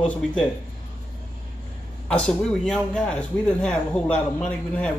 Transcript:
What we did. I said, we were young guys. We didn't have a whole lot of money. We didn't have